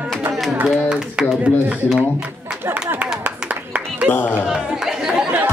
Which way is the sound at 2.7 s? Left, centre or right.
Right.